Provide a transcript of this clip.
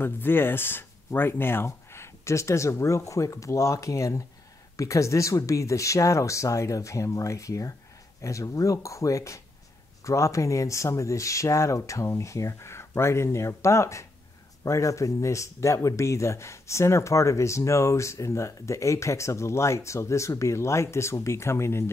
This right now, just as a real quick block in, because this would be the shadow side of him right here, as a real quick dropping in some of this shadow tone here, right in there, about right up in this, that would be the center part of his nose and the apex of the light. So this would be light, this will be coming into